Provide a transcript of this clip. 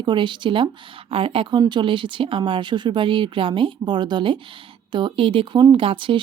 করে এসেছিলাম। আর এখন চলে এসেছি আমার শ্বশুরবাড়ির গ্রামে বড়দলে। তো এই দেখুন গাছের